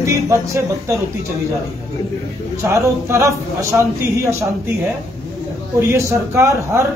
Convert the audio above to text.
स्थिति बद से बदतर होती चली जा रही है। चारों तरफ अशांति ही अशांति है और ये सरकार हर।